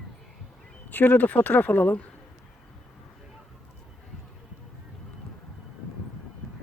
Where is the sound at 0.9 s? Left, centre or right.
Left.